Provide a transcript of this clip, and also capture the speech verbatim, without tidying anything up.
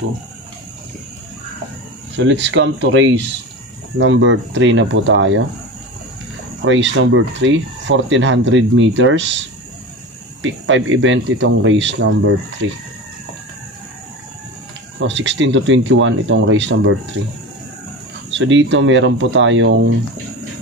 So let's come to race number three na po tayo. Race number three, fourteen hundred meters. Pick five event itong race number three. So sixteen to twenty-one itong race number three. So dito meron po tayong